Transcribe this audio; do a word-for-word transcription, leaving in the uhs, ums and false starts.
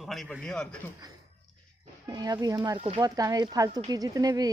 खानी पड़नी है आपको। नहीं, अभी हमारे को बहुत काम है, फालतू की जितने भी।